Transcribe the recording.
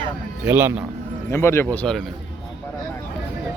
Yellanna. Number చెప్పు ఒకసారి.